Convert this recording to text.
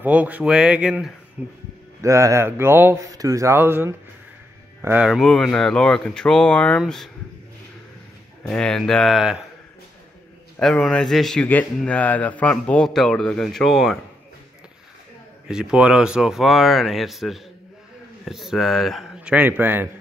Volkswagen Golf 2000, removing the lower control arms, and everyone has issue getting the front bolt out of the control arm because you pull it out so far and it hits the tranny pan.